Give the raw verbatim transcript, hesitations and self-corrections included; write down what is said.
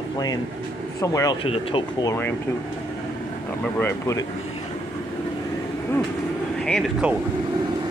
Laying somewhere else is a tote full of RAM too. I don't remember where I put it. Ooh, hand is cold.